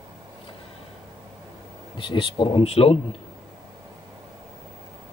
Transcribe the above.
This is 4 ohms load.